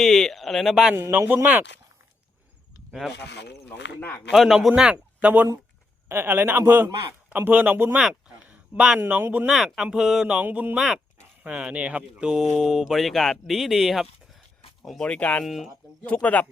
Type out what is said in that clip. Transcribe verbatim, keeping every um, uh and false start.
อะไรนะบ้านหนองบุญมาก นะครับ ครับหนองหนองบุญนาค เออหนองบุญนาคตำบลเอ่ออะไรนะอำเภอ บุญมาก อำเภอหนองบุญมาก บ้านหนองบุญนาคอำเภอหนองบุญมากอ่านี่ครับดูบรรยากาศดีดีๆครับ บริการทุกระดับ